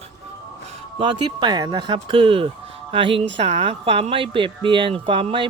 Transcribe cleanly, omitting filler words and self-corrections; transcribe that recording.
รอที่8นะครับคืออหิงสาความไม่เบียดเบียน ความไม่